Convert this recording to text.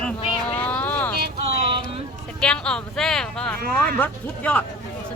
อ๋อ แกงอ่อม แกงอ่อมแซ่บค่ะ โอ้ยเบิดสุดยอด สุ